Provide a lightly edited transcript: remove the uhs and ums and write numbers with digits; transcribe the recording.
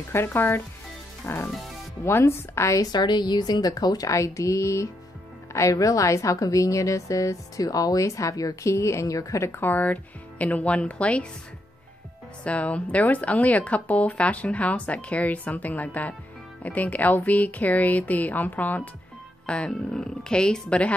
Credit card. Once I started using the CoachID, I realized how convenient it is to always have your key and your credit card in one place. So there was only a couple fashion house that carried something like that. I think LV carried the Empreinte case, but it